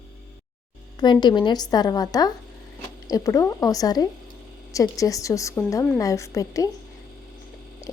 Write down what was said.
20 minutes తర్వాత ఇప్పుడు ఒకసారి చెక్ చేసి చూసుకుందాం నైఫ్ పెట్టి.